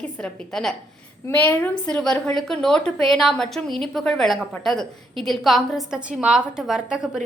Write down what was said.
சிறப்பித்தனர். மேலும் சிறுவர்களுக்கு நோட்டு, பேனா மற்றும் இனிப்புகள் வழங்கப்பட்டது. இதில் காங்கிரஸ் கட்சி மாவட்ட வர்த்தக பிரிவு.